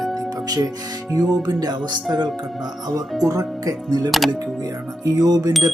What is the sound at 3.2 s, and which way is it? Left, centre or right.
Speech, right.